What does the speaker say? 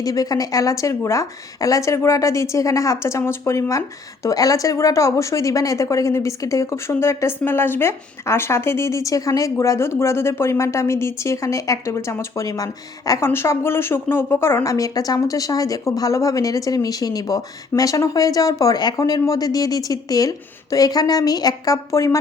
দিব এখানে এলাচের গুঁড়া। এলাচের গুঁড়াটা দিচ্ছি এখানে হাফ চা চামচ পরিমাণ। তো এলাচের গুঁড়াটা অবশ্যই দিবেন, এতে করে কিন্তু বিস্কিট থেকে খুব সুন্দর একটা স্মেল আসবে। আর সাথে দিয়ে দিচ্ছি এখানে গুঁড়া দুধ। গুঁড়া দুধের পরিমাণটা আমি দিচ্ছি এখানে 1 টেবিল চামচ পরিমাণ। এখন সবগুলো শুকনো উপকরণ আমি একটা চামচের সাহায্যে খুব ভালোভাবে নেড়েচেড়ে মিশিয়ে নিব। মেশানো হয়ে যাওয়ার পর এখন এর মধ্যে দিয়ে দিচ্ছি তেল। তো এখানে আমি 1 কাপ পরিমাণ।